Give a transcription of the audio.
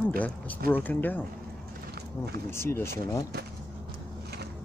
Honda is broken down. I don't know if you can see this or not.